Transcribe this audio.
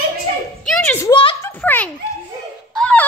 You just walked the prank.